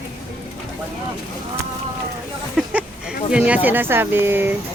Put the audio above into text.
Yun nga sinasabi.